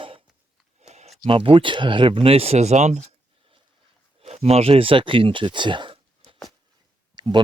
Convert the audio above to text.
Мабуть, грибний сезон може й закінчиться. Бо